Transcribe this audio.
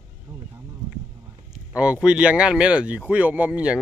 โทรไปถามเราก่อน เอาคุยเรื่องงานแม่ล่ะ สิคุยออกมามีหยัง